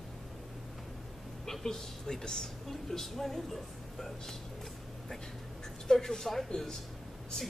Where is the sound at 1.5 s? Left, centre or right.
Centre.